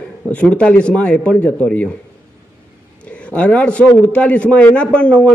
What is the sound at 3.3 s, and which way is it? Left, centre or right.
A man's voice, centre.